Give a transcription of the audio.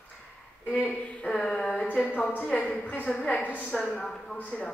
Et Étienne Tanti a été prisonnier à Giessen, donc c'est là.